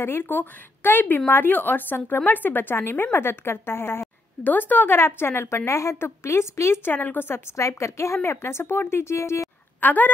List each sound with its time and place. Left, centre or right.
0.0 s speech: left
4.5 s a woman's voice: left
4.9 s a woman's voice: left
5.7 s a woman's voice: left
5.9 s a woman's voice: left
6.8 s speech: left
7.5 s a woman's voice: left
8.3 s a woman's voice: left
9.8 s speech: left